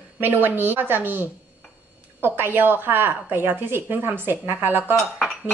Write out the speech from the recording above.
เมนูวันนี้ก็จะมี อกไก่ยอค่ะอกไก่ยอที่สิเพิ่งทำเสร็จนะคะ แล้วก็มี